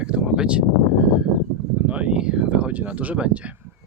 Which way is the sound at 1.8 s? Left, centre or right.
Centre.